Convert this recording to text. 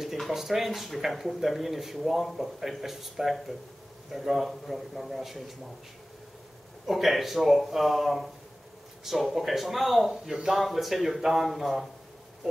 Built-in constraints. You can put them in if you want, but I suspect that they're not gonna change much. Okay, so now you've done, let's say you've done